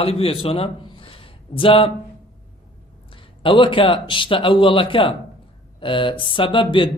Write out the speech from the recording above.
بووە چۆنە؟ جا ئەوە کە شتە ئەوەڵەکە سەبەب بێت.